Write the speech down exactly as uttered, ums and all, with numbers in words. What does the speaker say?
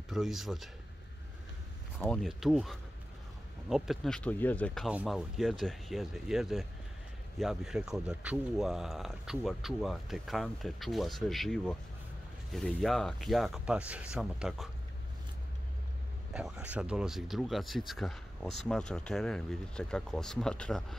Proizvode. A on je tu, on opet nešto jede, kao malo jede, jede, jede. Ja bih rekao da čuva, čuva, čuva te kante, čuva sve živo, jer je jak, jak pas, samo tako. Evo ga, sad dolazi druga cicka, osmatra teren, vidite kako osmatra.